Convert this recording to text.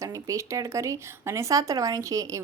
Paste add કરી અને સાતળવાની છે. એ.